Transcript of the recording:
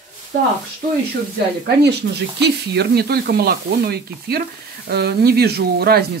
Так, что еще взяли? Конечно же, кефир. Не только молоко, но и кефир. Не вижу разницы.